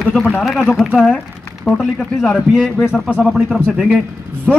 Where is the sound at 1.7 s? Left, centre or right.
Left.